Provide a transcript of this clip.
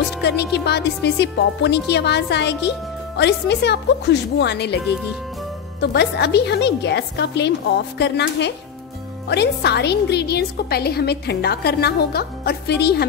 Roast करने के बाद इसमें से पॉप होने की आवाज़ आएगी और इसमें से आपको खुशबू आने लगेगी। तो बस अभी हमें गैस का फ्लेम ऑफ करना है और इन सारे इंग्रेडिएंट्स को पहले हमें ठंडा करना होगा और फिर ही।